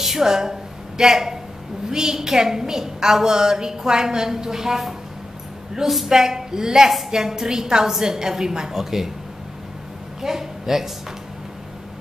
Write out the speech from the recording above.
Sure that we can meet our requirement to have lose back less than 3,000 every month. Okay. Okay. Next.